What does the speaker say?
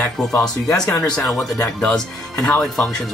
Deck profile so you guys can understand what the deck does and how it functions.